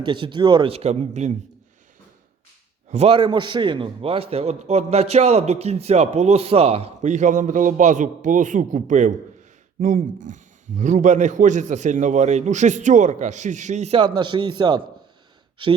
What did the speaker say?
Четверочка, ну, блін. Варимо шину, бачите, от начала до кінця полоса. Поїхав на металобазу, полосу купив. Ну, грубе не хочеться сильно варити. Ну, шестерка, 60 на 60.